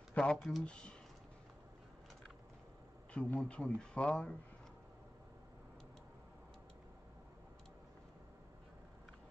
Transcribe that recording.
Falcons to 125.